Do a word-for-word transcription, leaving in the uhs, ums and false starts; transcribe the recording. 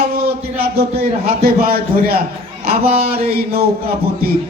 তিরাদতের হাতে পায়ে ধরিয়া আবার এই নৌকা প্রতীক।